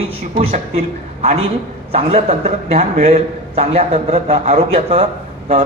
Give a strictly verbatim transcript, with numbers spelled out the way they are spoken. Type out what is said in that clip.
शिकू शकतील आणि चांगलं तंत्रज्ञान मिळेल, चांगल्या तंत्र आरोग्याचं.